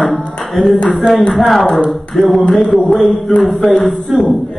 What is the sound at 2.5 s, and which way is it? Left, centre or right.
Speech, centre.